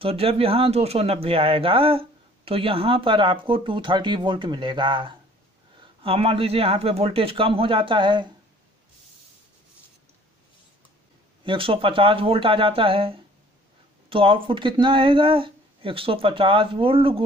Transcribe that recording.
तो जब यहाँ 290 आएगा तो यहाँ पर आपको 230 वोल्ट मिलेगा। अब मान लीजिए यहाँ पे वोल्टेज कम हो जाता है, 150 वोल्ट आ जाता है, तो आउटपुट कितना आएगा, 150 वोल्ट।